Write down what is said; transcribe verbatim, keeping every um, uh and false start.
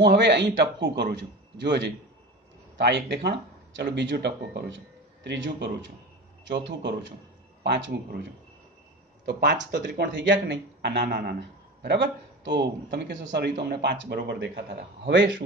હું હવે અહીં ટપકું કરું છું, જુઓ જી, તો આ એક દેખાણો. ચલો બીજું ટપકું કરું છું, ત્રીજું કરું છું, ચોથું કરું છું, પાંચમું કરું છું. તો પાંચ તો ત્રિકોણ થઈ ગયા કે નહીં? આ નાના નાના, બરાબર? તો તમે કહેશો સર એ તો અમને પાંચ બરોબર દેખાતા હતા. હવે શું?